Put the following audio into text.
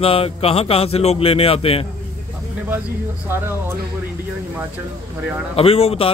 कहाँ कहाँ से लोग लेने आते हैं? अपने पास ही सारा all over India, Himachal, Haryana. अभी वो बता।